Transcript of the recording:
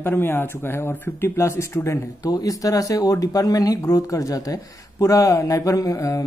में आ चुका है और 50+ स्टूडेंट है। तो इस तरह से वो डिपार्टमेंट ही ग्रोथ कर जाता है, पूरा नाइपर।